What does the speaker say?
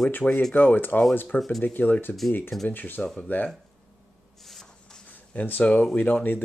Which way you go, it's always perpendicular to B. Convince yourself of that. And so we don't need